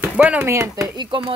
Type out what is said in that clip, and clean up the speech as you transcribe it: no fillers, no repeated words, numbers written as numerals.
Bueno, mi gente, y como